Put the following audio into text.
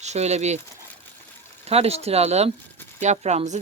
Şöyle bir karıştıralım. Yaprağımızı.